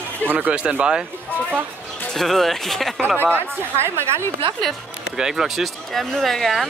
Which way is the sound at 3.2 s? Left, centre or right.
Right.